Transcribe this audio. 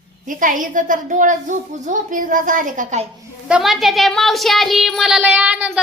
हे काय, इथं तर डोळं झोप झोपीला झाले का काय? तर म्हणते ते मावशी आली, मला लय आनंद.